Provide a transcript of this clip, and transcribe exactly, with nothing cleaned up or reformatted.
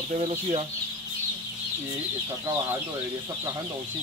De velocidad y está trabajando, debería estar trabajando a un